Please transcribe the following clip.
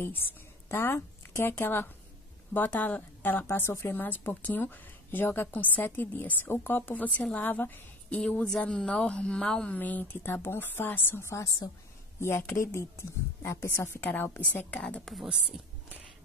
Tá? Quer que ela bota ela pra sofrer mais um pouquinho, joga com 7 dias. O copo você lava e usa normalmente, tá bom? Façam, façam. E acredite, a pessoa ficará obcecada por você.